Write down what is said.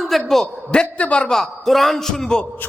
দেখবো, দেখতে পারবা, কোরআন শুনবো।